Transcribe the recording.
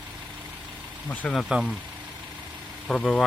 Машина там пробиває.